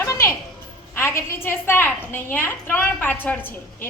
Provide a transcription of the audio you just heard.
બરાબર ને? આ કેટલી છે? 7. ને અહીંયા 3 પાછળ છે.